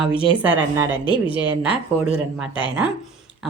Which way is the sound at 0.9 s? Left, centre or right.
Centre.